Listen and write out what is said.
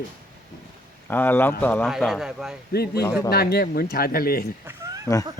ร้องต่อร้องต่อ ใส่ไป นี่ที่ ลองต่อ นั่งเงี้ยเหมือนชายทะเล